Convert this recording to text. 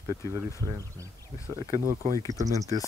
Perspectiva diferente, não é? A canoa com equipamento desse.